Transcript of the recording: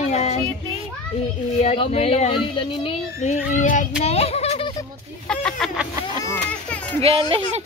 Yan. Iiyak na yan. Iiyak na yan. Galing.